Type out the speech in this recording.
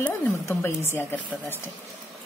ನಿಮಗೆ ತುಂಬ ಈಸಿ ಆಗಿರ್ತದೆ ಅಷ್ಟೇ.